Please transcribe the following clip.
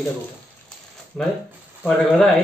Poco a poco, ¿vale? Pues recordad,